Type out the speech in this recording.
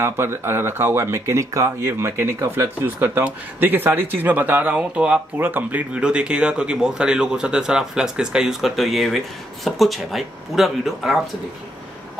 यहाँ पर रखा हुआ है मैकेनिक का, ये मैकेनिक का फ्लक्स यूज़ करता हूँ। देखिए सारी चीज़ मैं बता रहा हूँ तो आप पूरा कंप्लीट वीडियो देखिएगा, क्योंकि बहुत सारे लोग हो सकते हैं सर आप फ्लक्स किसका यूज़ करते हो, ये वे सब कुछ है भाई, पूरा वीडियो आराम से देखिए।